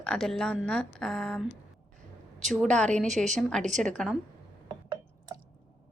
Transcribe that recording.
അതെല്ലാം ഒന്ന് ചൂടാറിയതിന് ശേഷം അടിച്ചെടുക്കണം.